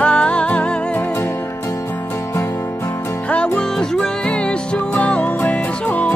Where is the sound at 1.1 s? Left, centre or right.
Left.